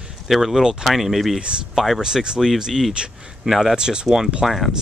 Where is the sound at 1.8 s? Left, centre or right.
Right.